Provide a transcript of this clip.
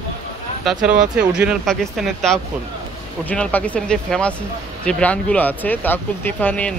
তাছাড়াও আছে অরিজিনাল পাকিস্তানের তাকুল, অরিজিনাল পাকিস্তানের যে ফেমাস যে ব্র্যান্ডগুলো আছে, তাকুল, তিফানি,